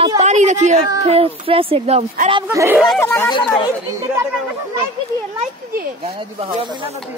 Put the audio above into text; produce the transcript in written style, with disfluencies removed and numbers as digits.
पानी देखिए फ्रेश एकदम। अरे आपको वीडियो अच्छा लगा तो लाइक कीजिए, लाइक कीजिए।